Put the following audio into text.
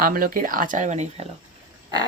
আমলকির আচার বানিয়ে ফেলো।